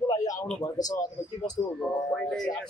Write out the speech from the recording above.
लागि आउनु भएको छ अथवा के कस्तो? मैले।